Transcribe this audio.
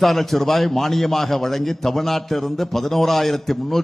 லட்சம் ரூபாய் மானியமாக வழங்கி தமிழ்நாட்டிலிருந்து 11,300.